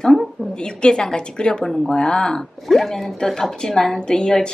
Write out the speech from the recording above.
응? 육개장 같이 끓여보는 거야. 그러면은 또 덥지만 또 이열.